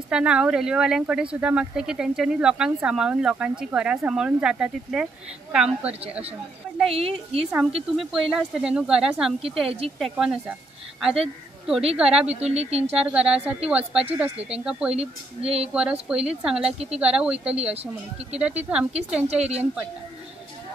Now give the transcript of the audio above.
आसतना हांव रेल्वेवाल्यां कडेन सुद्दां मागता की तेंच्यांनी लोकांक सांबाळून, लोकांची घरां सांबाळून जाता तितलें काम करचें अशें म्हटल्यार ही सामकी तुमी पळयलां आसतलें न्हू, घरां सामकी ते एजीक तेंकोन आसा. आतां थोडीं घरां भितुरलीं 3-4 घरां आसा ती वचपाचीच आसली, तांकां पयलीं म्हणजे एक वरस पयलींच सांगलां की ती घरां वयतली अशें म्हणून, की कित्याक ती सामकीच तेंच्या एरियेन पडटा.